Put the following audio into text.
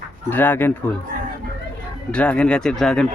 Dragon ফুল, dragon গাছের dragon.